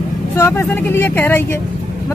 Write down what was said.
सो operation के लिए कह रही है।